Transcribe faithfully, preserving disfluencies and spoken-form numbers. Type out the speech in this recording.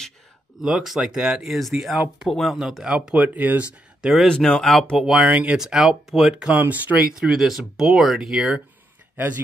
Looks like that is the output. Well, no, the output is, there is no output wiring. Its output comes straight through this board here. As you